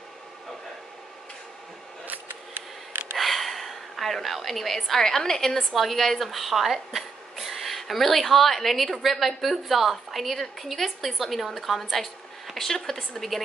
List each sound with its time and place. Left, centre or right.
2.0 s scissors: right
3.2 s a woman's voice: centre